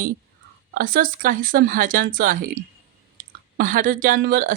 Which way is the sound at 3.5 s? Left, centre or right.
Right.